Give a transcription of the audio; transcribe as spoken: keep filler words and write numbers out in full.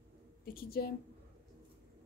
dikeceğim.